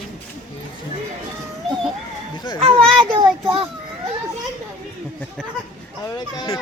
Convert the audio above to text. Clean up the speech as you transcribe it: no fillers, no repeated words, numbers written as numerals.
અવાજ હોય તો.